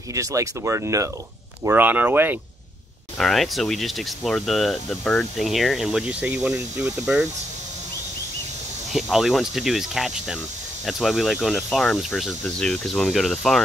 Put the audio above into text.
He just likes the word no. We're on our way. All right, so we just explored the bird thing here, and what'd you say you wanted to do with the birds? All he wants to do is catch them. That's why we like going to farms versus the zoo, because when we go to the farm,